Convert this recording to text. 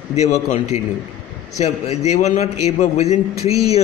They were continued. So they were not able, within 3 years.